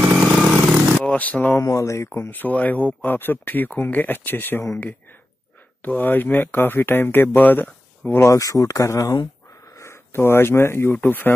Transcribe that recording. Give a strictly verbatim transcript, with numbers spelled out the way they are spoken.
अस्सलाम वालेकुम। सो I hope आप सब ठीक होंगे, अच्छे से होंगे। तो आज मैं काफ़ी टाइम के बाद व्लॉग शूट कर रहा हूँ। तो आज मैं यूट्यूब।